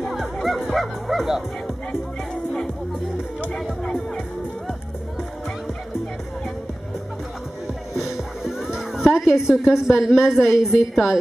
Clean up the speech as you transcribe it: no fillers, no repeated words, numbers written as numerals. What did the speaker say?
Felkészül közben Mezei Zita.